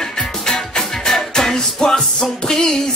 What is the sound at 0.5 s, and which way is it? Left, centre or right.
Music, left.